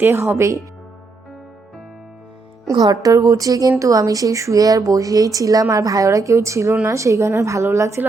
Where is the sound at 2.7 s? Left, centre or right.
Right.